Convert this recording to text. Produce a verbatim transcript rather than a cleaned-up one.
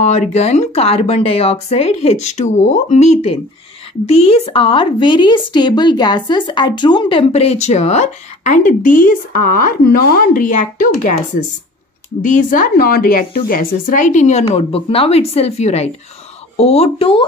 Argon, carbon dioxide, H two O, methane. These are very stable gases at room temperature and these are non-reactive gases. These are non-reactive gases. Write in your notebook. Now itself you write. O two.